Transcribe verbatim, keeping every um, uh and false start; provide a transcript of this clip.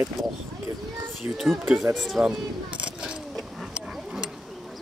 Noch auf YouTube gesetzt werden.